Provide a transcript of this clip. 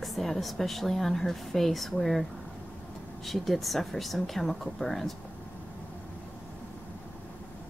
That, especially on her face where she did suffer some chemical burns.